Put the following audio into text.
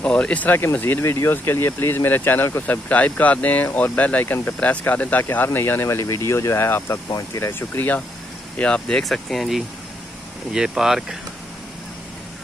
और इस तरह के मज़ीद वीडियोज़ के लिए प्लीज़ मेरे चैनल को सब्सक्राइब कर दें और बेल आइकन पर प्रेस कर दें ताकि हर नई आने वाली वीडियो जो है आप तक पहुंचती रहे। शुक्रिया। ये आप देख सकते हैं जी ये पार्क।